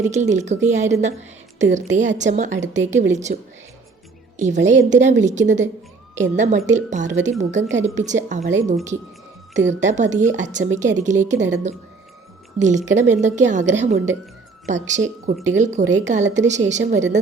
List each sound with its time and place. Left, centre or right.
0.0 s a woman's voice: right
4.4 s a woman's voice: right